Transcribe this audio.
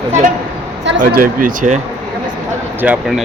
અજયબી છે, જે આપણને.